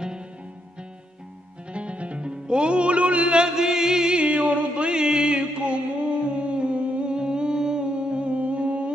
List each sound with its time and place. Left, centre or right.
1.7 s music: right
4.2 s music: right
6.2 s humming: right